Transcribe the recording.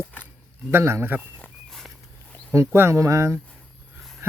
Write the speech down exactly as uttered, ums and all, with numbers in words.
ด้านหลังนะครับ ผมกว้างประมาณ